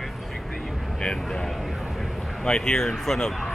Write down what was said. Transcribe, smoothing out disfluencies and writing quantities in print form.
And right here in front of